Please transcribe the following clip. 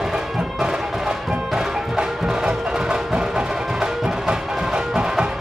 (no speech)